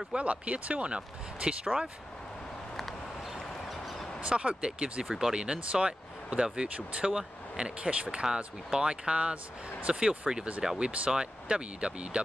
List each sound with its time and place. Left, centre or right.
0.1 s speech: right
3.7 s a sound: centre
4.2 s speech: right